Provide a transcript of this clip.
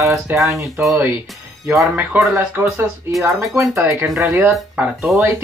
Este año y todo, y llevar mejor las cosas y darme cuenta de que en realidad para todo hay